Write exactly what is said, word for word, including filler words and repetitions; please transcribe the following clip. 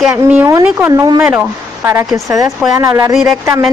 Que mi único número para que ustedes puedan hablar directamente.